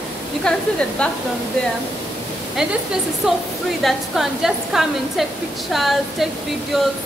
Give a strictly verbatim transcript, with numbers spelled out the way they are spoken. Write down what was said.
You can see the background there. And this place is so free that you can just come and take pictures, take videos.